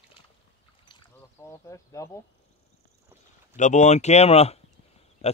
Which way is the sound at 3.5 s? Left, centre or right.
Left.